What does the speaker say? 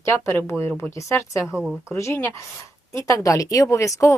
Перебої роботі серця, головокружіння і так далі. І обов'язково.